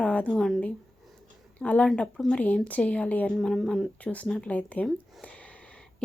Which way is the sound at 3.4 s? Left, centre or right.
Centre.